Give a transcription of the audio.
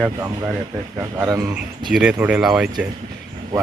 कामगार येत आहेत का, कारण चिरे थोडे लावायचे आहेत.